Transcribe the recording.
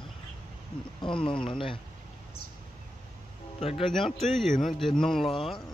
Ob noog no ne. Ces koj nyob twj ywm no ces noog los.